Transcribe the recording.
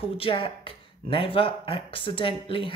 Jack never accidentally.